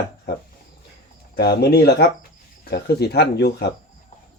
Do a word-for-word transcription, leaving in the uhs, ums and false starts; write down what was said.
ครับ ก็มื้อนี้แหละครับก็คือสิท่านอยู่ครับ